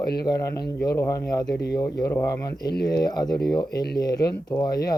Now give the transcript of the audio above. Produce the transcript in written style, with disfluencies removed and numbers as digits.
엘가나는 여로함의 아들이요 여로함은 엘리엘의 아들이요 엘리엘은 도아의